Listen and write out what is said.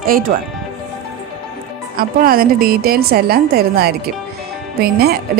81. അപ്പോൾ അതിന്റെ ഡീറ്റെയിൽസ് എല്ലാം തരുന്നതായിരിക്കും. പിന്നെ.